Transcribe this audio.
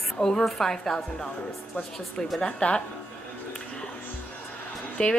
Over $5,000. Let's just leave it at that. David.